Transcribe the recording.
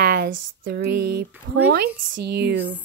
Has 3 points, you.